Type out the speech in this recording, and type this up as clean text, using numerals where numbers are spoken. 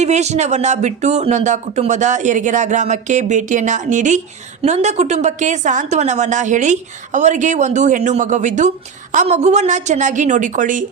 ಅಧಿವೇಶನವನ್ನ ಬಿಟ್ಟು ನೊಂದ ಕುಟುಂಬದ ಯರಗೇರಾ ಗ್ರಾಮಕ್ಕೆ ಭೇಟಿಯನ್ನ ನೀಡಿ ನೊಂದ ಕುಟುಂಬಕ್ಕೆ ಸಾಂತ್ವನವನ್ನ ಹೇಳಿ ಅವರಿಗೆ ಒಂದು ಹೆಣ್ಣು ಮಗುವಿದ್ದು ಆ ಮಗುವನ್ನ ಚೆನ್ನಾಗಿ ನೋಡಿಕೊಳ್ಳಿ.